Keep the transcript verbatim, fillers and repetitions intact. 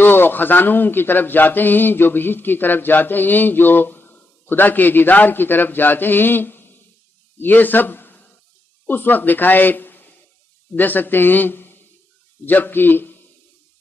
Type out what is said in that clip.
जो खजानों की तरफ जाते हैं, जो बहिश्त की तरफ जाते हैं, जो खुदा के दीदार की तरफ जाते हैं, ये सब उस वक्त दिखाई दे सकते हैं जबकि।